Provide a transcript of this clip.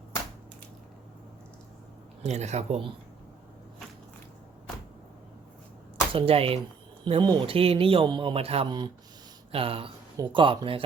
เนี่ยนะครับผม ส่วนใหญ่เนื้อหมูที่นิยมเอามาทำ หมูกรอบนะ